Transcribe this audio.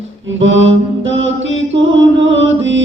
বান্দাকে কোনো।